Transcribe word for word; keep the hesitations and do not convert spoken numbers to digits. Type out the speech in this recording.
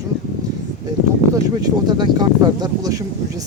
E, toplu taşıma için otelden kart verdiler. Ulaşım ücretsiz.